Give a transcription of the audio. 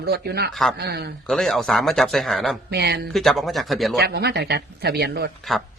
รถอยู่เนาะ ครับ เออ ก็เลยเอา3มาจับใส่หานำ แมน คือจับออกมาจากทะเบียนรถ จับออกมาจากทะเบียนรถ ครับ